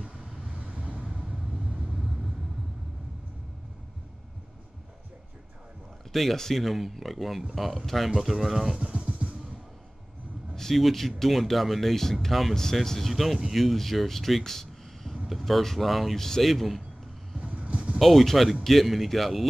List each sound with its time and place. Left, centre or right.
0.0 s vehicle: right
6.1 s speech: centre
8.7 s music: right
10.5 s speech: centre
13.1 s speech: centre
15.2 s speech: centre
17.4 s a sound: right
17.9 s speech: centre